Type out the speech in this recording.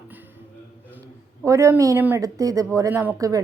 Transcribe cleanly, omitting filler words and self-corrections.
ഓരോ മീനും എടുത്ത് ഇതുപോലെ നമുക്ക്.